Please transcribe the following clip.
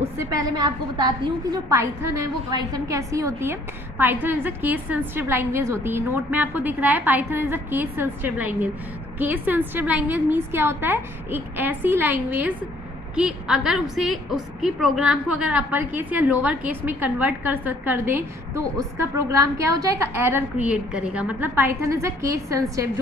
उससे पहले मैं आपको बताती हूँ कि जो पाइथन है वो पाइथन कैसी होती है। Python is a case sensitive language होती है। नोट में आपको दिख रहा है Python is a case sensitive language. Case sensitive language means क्या होता है, एक ऐसी लैंग्वेज कि अगर उसे उसकी प्रोग्राम को अगर अपर केस या लोअर केस में कन्वर्ट कर दें तो उसका प्रोग्राम क्या हो जाएगा, एरर क्रिएट करेगा। मतलब Python is a case sensitive.